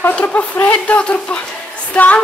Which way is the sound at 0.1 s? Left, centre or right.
Left.